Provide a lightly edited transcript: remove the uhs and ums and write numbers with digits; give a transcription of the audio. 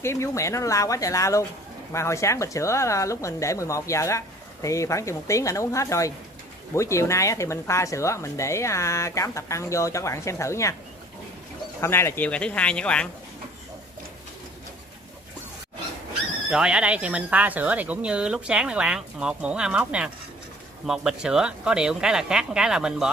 Kiếm vú mẹ nó la quá trời la luôn. Mà hồi sáng bịch sữa lúc mình để 11 giờ á thì khoảng chừng một tiếng là nó uống hết rồi. Buổi chiều nay á, thì mình pha sữa, mình để cám tập ăn vô cho các bạn xem thử nha. Hôm nay là chiều ngày thứ hai nha các bạn. Rồi ở đây thì mình pha sữa thì cũng như lúc sáng nè các bạn, một muỗng amox nè, một bịch sữa, có điều một cái là khác, một cái là mình bỏ.